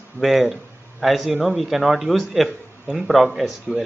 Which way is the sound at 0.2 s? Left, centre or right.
Centre.